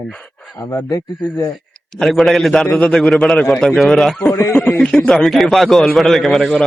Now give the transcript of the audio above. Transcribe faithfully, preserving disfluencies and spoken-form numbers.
আমরা দেখতেছি যে আরেক বেটা খালি দাঁড়াতে দাঁড়াতে ঘুরে বেড়ারে করতাম ক্যামেরা, কিন্তু আমি কি পাগল বেড়ারে ক্যামেরা করা।